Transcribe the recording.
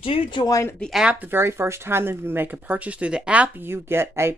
Do join the app the very first time that you make a purchase through the app, you get a